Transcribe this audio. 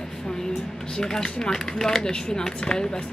Fin. J'ai racheté ma couleur de cheveux naturelle parce